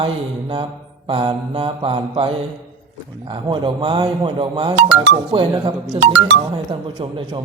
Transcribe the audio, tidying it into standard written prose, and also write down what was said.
นาป่านนาป่านไป ห้วยดอกไม้ห้วยดอกไม้ไปโป่งเปื่อยนะครับเส้นนี้เอาให้ท่านผู้ชมได้ชม